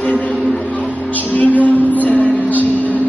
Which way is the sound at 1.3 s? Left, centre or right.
Left.